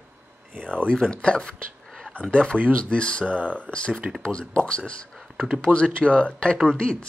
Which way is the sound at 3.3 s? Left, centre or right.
Right.